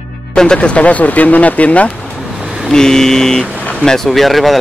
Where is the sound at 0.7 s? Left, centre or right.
Left.